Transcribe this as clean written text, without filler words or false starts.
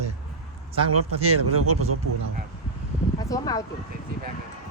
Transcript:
สร้างรถประเทศแล้วคนผสมปูนเอา ครับ ผสมเอาติ เจ็ดที่แบงค์